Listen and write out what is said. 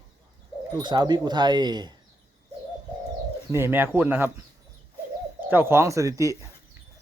ลูกสาวบิ๊กอุทัย นี่แม่คุณนะครับ เจ้าของสถิติ